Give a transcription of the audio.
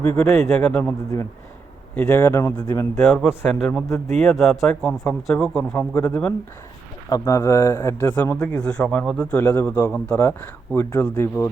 করে এই জায়গাটার মধ্যে দিবেন, এই জায়গাটার মধ্যে দিবেন। দেওয়ার পর স্যান্ডের মধ্যে দিয়ে যা চায় কনফার্ম চাইবো, কনফার্ম করে দিবেন। আপনার অ্যাড্রেসের মধ্যে কিছু সময়ের মধ্যে চলে যাবে, তখন তারা উইথড্রল দিব।